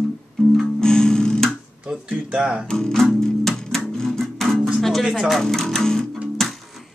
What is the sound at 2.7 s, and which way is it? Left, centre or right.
Music, centre.